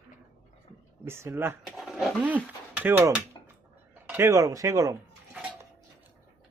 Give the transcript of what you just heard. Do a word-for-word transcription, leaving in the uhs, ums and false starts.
বিসমিল্লাহ। হুম, সে গরম, সে গরম, সে গরম।